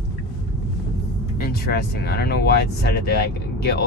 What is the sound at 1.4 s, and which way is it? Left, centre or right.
Speech, left.